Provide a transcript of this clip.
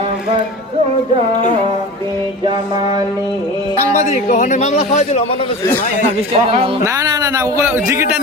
সাংবাদিক ওখানে মামলা খাওয়াই দিল। না না না না, ওগুলো জিকিরটা।